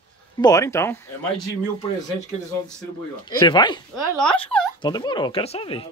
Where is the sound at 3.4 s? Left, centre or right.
Centre.